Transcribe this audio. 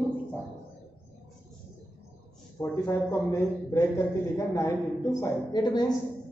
5। 45 को हमने ब्रेक करके लिखा 9 into 5। It means